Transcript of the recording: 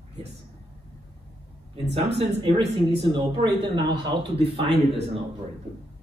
Yes. In some sense, everything is an operator. Now, how to define it as an operator?